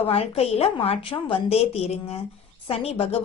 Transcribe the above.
வாழ்க்கையில மாற்றம் வந்தே தீருங்க. சனி பகவான்.